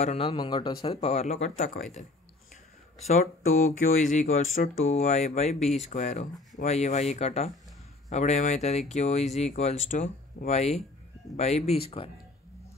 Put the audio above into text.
ఉన్నది ముంగట వస్తుంది, పవర్లో ఒకటి తక్కువ అవుతుంది. So 2q is equals to 2y by b square. Y y కట, అప్పుడు ఏమవుతుంది? Q is equals to y by b square.